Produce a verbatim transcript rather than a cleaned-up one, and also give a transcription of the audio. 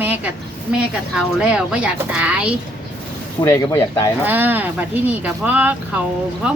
แม่ก็แม่ก็เฒ่าแล้วบ่อยากตาย ผู้ใดก็บ่อยากตายเนาะ เออบัดที่นี่ก็เพราะเขาเพราะ